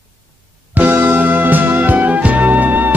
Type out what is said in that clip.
(no speech)